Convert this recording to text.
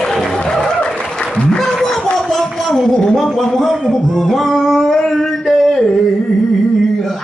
One day.